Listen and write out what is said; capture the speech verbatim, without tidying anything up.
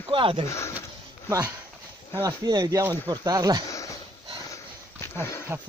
Quadri, ma alla fine vediamo di portarla a, a.